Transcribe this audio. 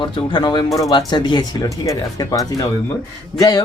4 নভেম্বরও বাচ্চা দিয়েছিল, ঠিক আছে, আজকে 5ই নভেম্বর। যাই হোক।